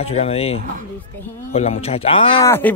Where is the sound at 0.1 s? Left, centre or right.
Centre.